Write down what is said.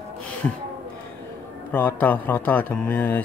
Protol-protol demi.